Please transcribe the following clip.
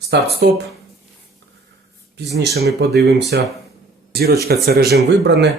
Старт-стоп. Пізніше ми подивимося. Зірочка — це режим вибране.